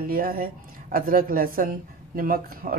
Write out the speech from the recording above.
लिया है, अदरक, लहसुन, नमक और।